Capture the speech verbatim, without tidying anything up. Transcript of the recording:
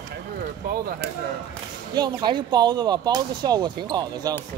还是包子还是？要么还是包子吧，包子效果挺好的，上次。